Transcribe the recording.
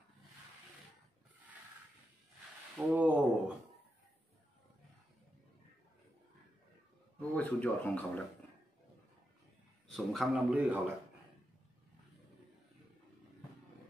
โอ้ โอ้ย สุดยอดของเขาแล้ว สมคำล่ำลือเขาแล้ว